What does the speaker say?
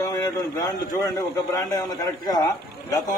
బ్రాండ్లు చూడండి, ఒక బ్రాండ్ ఏమన్నా కరెక్ట్ గా గతం.